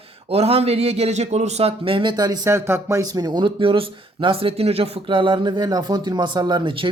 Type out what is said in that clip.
Orhan Veli'ye gelecek olursak Mehmet Ali Sel takma ismini unutmuyoruz. Nasrettin Hoca fıkralarını ve La Fontaine masallarını